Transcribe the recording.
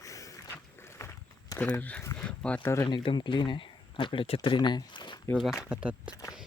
तर वातावरण एकदम क्लीन आहे. माझ्याकडे छत्री नाही, हे बघा हातात.